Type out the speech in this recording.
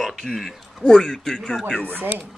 Rocky, what do you think you're doing?